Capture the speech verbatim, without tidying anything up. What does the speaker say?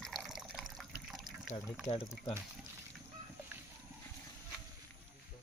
कढ़ी काट कुता।